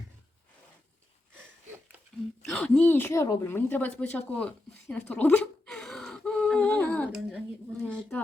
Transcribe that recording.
Ні, що я роблю? Мені треба спочатку. Я не то роблю. А вони ж Так.